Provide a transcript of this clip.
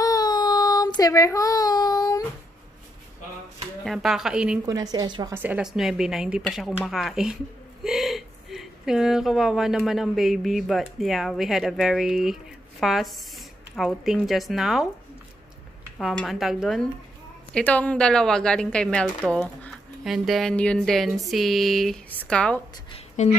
Home! Say we're home! Yan, pakakainin ko na si Ezra kasi alas 9 na, hindi pa siya kumakain. So, kawawa naman ang baby. But yeah, we had a very fast outing just now. Ang tawag doon? Itong dalawa galing kay Melto. And then, yun din si Scout. And